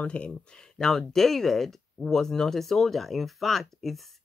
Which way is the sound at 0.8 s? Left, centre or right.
Centre.